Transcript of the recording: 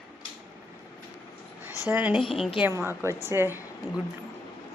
సరే అండి, ఇంకేం మాకు వచ్చే గుడ్లు.